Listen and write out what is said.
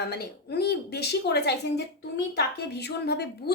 মানে উনি বেশি করে চাইছেন যে তুমি তাকে ভীষণভাবে।